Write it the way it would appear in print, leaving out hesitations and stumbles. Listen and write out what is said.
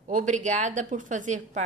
Obrigada por fazer parte.